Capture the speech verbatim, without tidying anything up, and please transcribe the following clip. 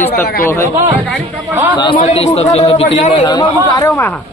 तक तो है, सात सौ तीस तक जो है बिक्री हुआ है।